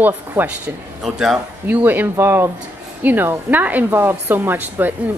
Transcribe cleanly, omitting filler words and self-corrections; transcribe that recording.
Fourth question. No doubt. You were involved, you know, not involved so much, but